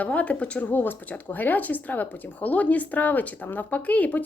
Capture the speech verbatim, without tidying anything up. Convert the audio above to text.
Давати почергово спочатку гарячі страви, потім холодні страви, чи там навпаки, і потім.